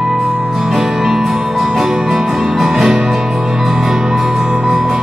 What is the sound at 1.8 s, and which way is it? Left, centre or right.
Music, centre.